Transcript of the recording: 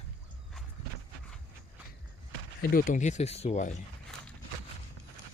ให้ดูตรงที่สวยๆ